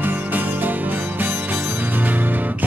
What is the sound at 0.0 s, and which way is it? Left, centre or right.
Music, right.